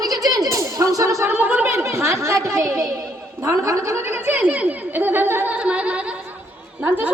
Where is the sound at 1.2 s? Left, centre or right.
Right.